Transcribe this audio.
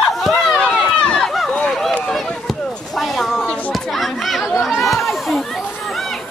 Play on.